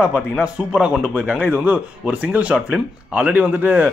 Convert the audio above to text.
பார்த்தீங்கன்னா சூப்பராக கொண்டு போயிருக்காங்க. இது வந்து ஒரு single short film. Already வந்துட்டு.